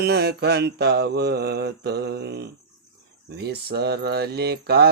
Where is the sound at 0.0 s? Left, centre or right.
Right.